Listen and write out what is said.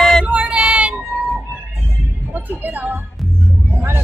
Jordan! What you get, Ella?